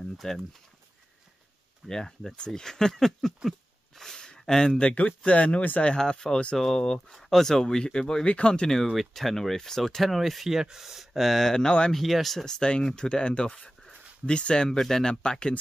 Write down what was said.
And yeah, let's see. And the good news I have also we continue with Tenerife. So Tenerife here, now I'm here staying to the end of December, then I'm back in